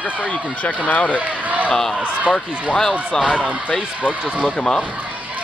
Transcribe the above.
You can check him out at Sparky's Wild Side on Facebook. Just look him up.